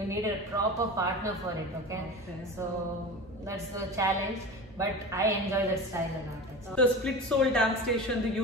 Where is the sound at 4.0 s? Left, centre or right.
Centre.